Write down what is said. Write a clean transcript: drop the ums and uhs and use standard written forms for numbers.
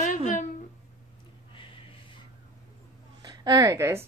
Alright guys.